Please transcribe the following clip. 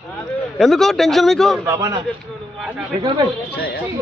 ఎందుకు టెన్షన్ మీకు?